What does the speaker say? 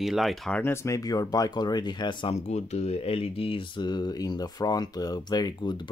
The light harness, maybe your bike already has some good LEDs in the front, very good.